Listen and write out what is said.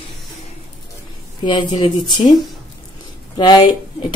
পেঁয়াজ ঢেলে দিচ্ছি। প্রায় এটা।